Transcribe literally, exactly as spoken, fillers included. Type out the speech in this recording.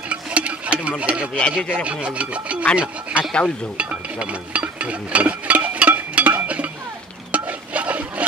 Ado mon jaja ya aja jaja punya gitu. Ano atau jauh zaman.